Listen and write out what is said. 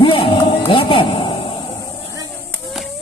2-8.